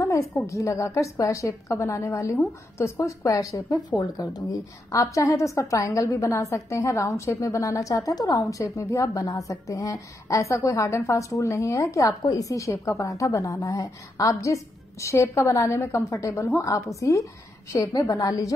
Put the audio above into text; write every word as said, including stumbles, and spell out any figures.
मैं इसको घी लगाकर स्क्वायर शेप का बनाने वाली हूँ, तो इसको स्क्वायर शेप में फोल्ड कर दूंगी। आप चाहें तो इसका ट्रायंगल भी बना सकते हैं, राउंड शेप में बनाना चाहते हैं तो राउंड शेप में भी आप बना सकते हैं। ऐसा कोई hard and fast rule नहीं है कि आपको इसी शेप का पराठा बनाना है। आप जिस शेप का बनाने में कंफर्टेबल हो आप उसी शेप में बना लीजिए।